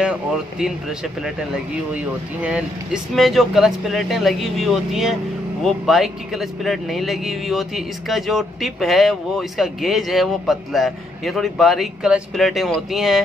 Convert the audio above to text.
और 3 प्रेशर प्लेटें लगी हुई होती हैं। इसमें जो क्लच प्लेटें लगी हुई होती हैं वो बाइक की क्लच प्लेट नहीं लगी हुई होती। इसका जो टिप है वो, इसका गेज है वो पतला है। ये थोड़ी बारीक क्लच प्लेटें होती हैं।